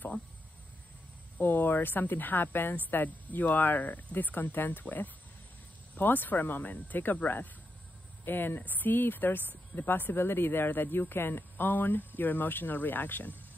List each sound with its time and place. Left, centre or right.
1.4 s speech: left